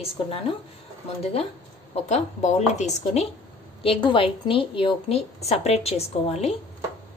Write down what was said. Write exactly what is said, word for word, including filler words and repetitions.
తీసుకున్నాను. ముందుగా ఒక బౌల్ని తీసుకుని ఎగ్ వైట్ని యోక్ని సపరేట్ చేసుకోవాలి.